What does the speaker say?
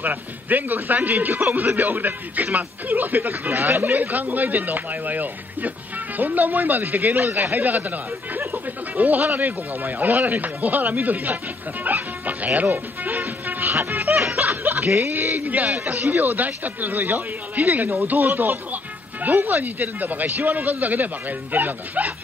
から全国31局を結んでお送りします。何を考えてんだお前はよ。そんな思いまでして芸能界入りたかったのか。大原麗子かお前は。大原麗子、大原みどりだ。バカ野郎。芸人だ、資料出したってのはそうでしょ。秀樹の弟。どこが似てるんだバカ。シワの数だけだよバカ似てるなんか。